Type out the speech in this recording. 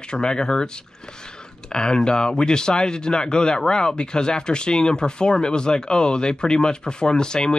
Extra megahertz. And we decided to not go that route because after seeing them perform, it was like, oh, they pretty much perform the same way.